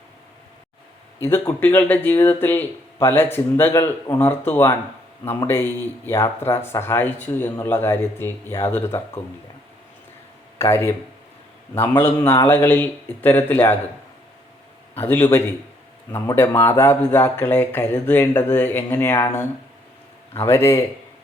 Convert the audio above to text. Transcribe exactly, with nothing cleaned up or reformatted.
ഇത് കുട്ടികളുടെ ജീവിതത്തിൽ പല ചിന്തകൾ ഉണർത്തുവാൻ നമ്മുടെ ഈ യാത്ര സഹായിച്ചു എന്നുള്ള കാര്യത്തിൽ യാതൊരു തർക്കവുമില്ല. കാര്യം, നമ്മളും നാളുകളിൽ ഇത്തരത്തിലാകും. അതിലുപരി നമ്മുടെ മാതാപിതാക്കളെ കരുതേണ്ടത് എങ്ങനെയാണ്, അവരെ.